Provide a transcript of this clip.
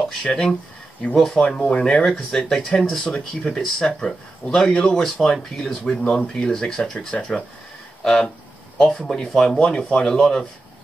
Shedding. You will find more in an area because they tend to sort of keep a bit separate. Although you'll always find peelers with non-peelers, etc., etc. Often when you find one, you'll find a lot of